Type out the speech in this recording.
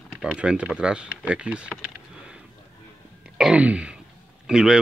Para enfrente, para atrás, X. Y luego.